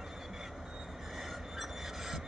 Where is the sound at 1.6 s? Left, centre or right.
Centre.